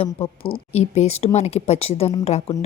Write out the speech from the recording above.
పప్పు. ఈ పేస్ట్ మనకి పచ్చిదనం రాకుండా.